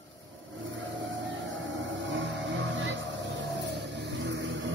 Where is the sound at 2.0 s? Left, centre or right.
Right.